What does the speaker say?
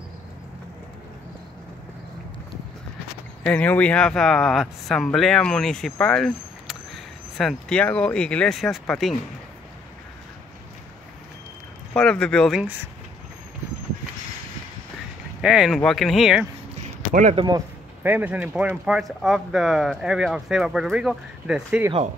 And here we have Asamblea Municipal Santiago Iglesias Patín. Part of the buildings. And walking here, one of the most famous and important parts of the area of Ceiba, Puerto Rico, the City Hall.